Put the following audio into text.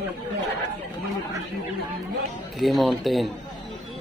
كليمونتين.